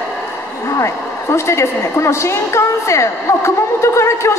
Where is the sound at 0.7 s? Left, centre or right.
Left.